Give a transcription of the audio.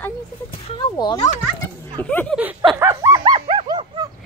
I'm using a towel. No, not the.